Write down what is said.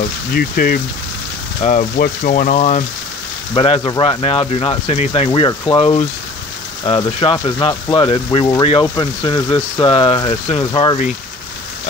YouTube of what's going on. But as of right now, do not see anything. We are closed. The shop is not flooded. We will reopen as soon as Harvey.